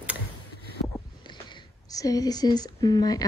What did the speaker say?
So this is my